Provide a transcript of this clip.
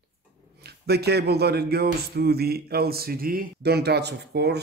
The cable that it goes to the LCD, don't touch of course.